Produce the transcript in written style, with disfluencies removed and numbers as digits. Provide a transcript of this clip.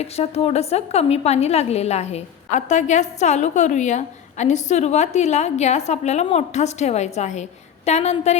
पेक्षा थोडंसं कमी पाणी लागलेलं आहे. आता गॅस चालू करूया आणि सुरुवातीला गॅस आपल्याला मोठाच ठेवायचा आहे. त्यानंतर.